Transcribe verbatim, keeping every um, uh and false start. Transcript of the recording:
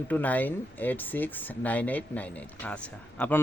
Two nine eight six nine eight nine eight. আচ্ছা, আপনার।